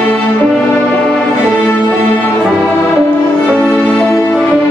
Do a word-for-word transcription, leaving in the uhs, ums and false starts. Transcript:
(no speech)